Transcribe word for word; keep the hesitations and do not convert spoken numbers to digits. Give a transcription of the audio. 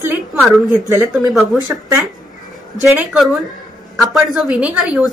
Slit मारून घेतलेले तुम्ही बघू शकताय, जेणेकरून आपण जो विनेगर यूज.